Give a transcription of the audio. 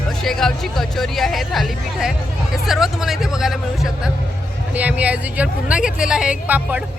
शेगावची कचोरी आहे, थालीपीठ आहे, हे सर्व तुम्हाला इथे बघायला मिळू शकतात. आणि आम्ही ॲज युजल पुन्हा घेतलेला आहे एक पापड.